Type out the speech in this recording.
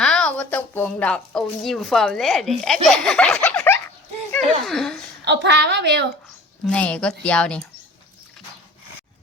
อ้าวบ่ต้องปรุงดอกอมยิ้มฟอมเลยดิ เอาพามาเบล นี่ก๋วยเตี๋ยวนี่